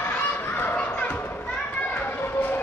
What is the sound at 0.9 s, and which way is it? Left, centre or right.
Children playing, left.